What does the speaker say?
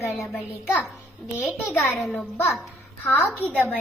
ಬಳಿಕ ಬೇಟೆಗಾರನೊಬ್ಬ ಹಾಕಿದ.